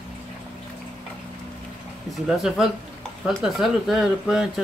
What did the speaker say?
Y si le hace falta sal, ustedes le pueden echar.